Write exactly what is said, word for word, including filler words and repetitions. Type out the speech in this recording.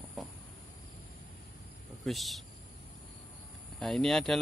Oh, bagus. Nah, ini ada.